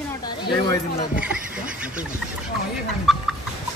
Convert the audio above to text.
यही।